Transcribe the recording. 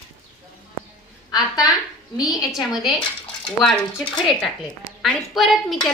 आता मी याच्यामध्ये वाळूचे खडे टाकले आणि परत मी त्याला.